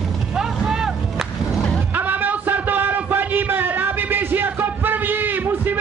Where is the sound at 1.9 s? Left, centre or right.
Right.